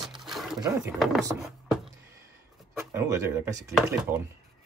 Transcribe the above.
which I think are awesome. And all they do, they basically clip on.